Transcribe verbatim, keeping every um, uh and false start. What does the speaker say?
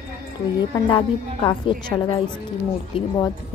तो ये पंडाल भी काफ़ी अच्छा लगा, इसकी मूर्ति भी बहुत।